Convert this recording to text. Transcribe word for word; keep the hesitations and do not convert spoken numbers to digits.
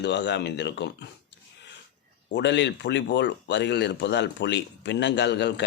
இதுவாக அமைந்திருக்கும். உடலில் புலி போல் வரிகள் இருப்பதால் புலி. பின்னங்கால்கள்.